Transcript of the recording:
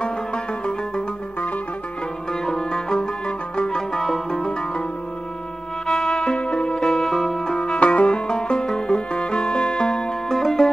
(no speech)